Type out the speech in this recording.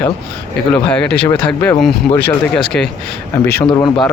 এগুলো ভায়াঘাট হিসেবে থাকবে এবং বরিশাল থেকে আজকে সুন্দরবন 12।